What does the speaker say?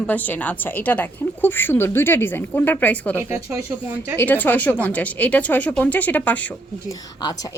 Chain. আচ্ছা, এটা দেখেন খুব সুন্দর, দুইটা ডিজাইন। কোনটার প্রাইস কত? এটা 650। এটা 650, এটা 650, এটা 500। জি। আচ্ছা।